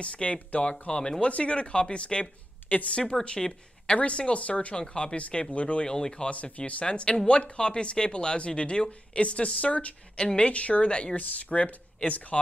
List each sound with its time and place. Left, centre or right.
0.0 s speech: left
1.3 s speech: left
2.7 s a woman's voice: left
3.1 s speech: centre
4.0 s speech: left
4.8 s speech: left
5.9 s speech: left
6.3 s speech: left
10.1 s speech: left
10.5 s speech: left
11.1 s speech: left